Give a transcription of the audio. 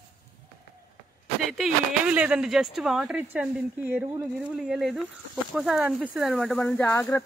ఇదైతే ఏమి లేదండి, జస్ట్ వాటర్ ఇచ్చాను దీనికి, ఎరువులు గిరువులు ఇవ్వలేదు. ఒక్కోసారి అనిపిస్తుంది అనమాట మనం జాగ్రత్త.